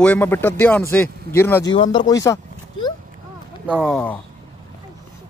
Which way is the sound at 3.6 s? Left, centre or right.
Centre.